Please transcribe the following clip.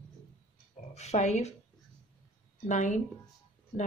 5 9 9.